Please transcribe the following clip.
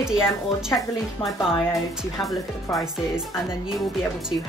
a DM or check the link in my bio to have a look at the prices, and then you will be able to